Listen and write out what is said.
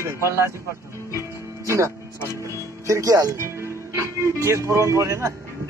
किन? फेरि के हाल्ने? केक पुऱ्याउनु परेन।